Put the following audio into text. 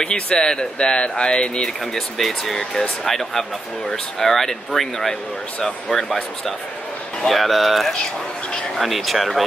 He said that I need to come get some baits here because I don't have enough lures, or I didn't bring the right lures, so we're gonna buy some stuff. I need chatterbait.